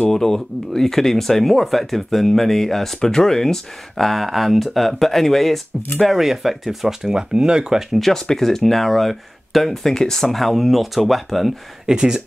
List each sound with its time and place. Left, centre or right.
0.1 s speech: centre
4.0 s speech: centre
6.1 s speech: centre
8.0 s speech: centre
11.8 s speech: centre